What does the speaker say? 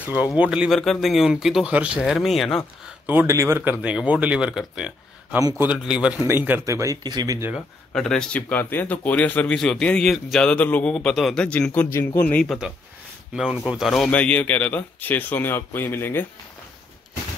वो डिलीवर कर देंगे, उनकी तो हर शहर में ही है ना, तो वो डिलीवर कर देंगे, वो डिलीवर करते हैं। हम खुद डिलीवर नहीं करते भाई किसी भी जगह, एड्रेस चिपकाते हैं तो कोरियर सर्विस ही होती है। ये ज़्यादातर लोगों को पता होता है, जिनको जिनको नहीं पता मैं उनको बता रहा हूँ। मैं ये कह रहा था 600 में आपको ये मिलेंगे।